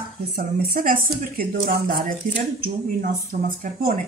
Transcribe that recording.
Questa l'ho messa adesso perché dovrò andare a tirare giù il nostro mascarpone.